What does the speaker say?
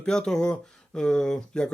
П'ятого. Якось.